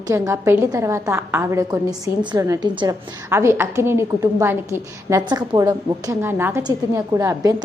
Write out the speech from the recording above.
ముఖ్యంగా పెళ్లి తర్వాత ఆవిడ కొన్ని సీన్స్లో నటించడం, అవి అక్కినేని కుటుంబానికి నచ్చకపోవడం, ముఖ్యంగా నాగచైతన్య కూడా అభ్యంతరం.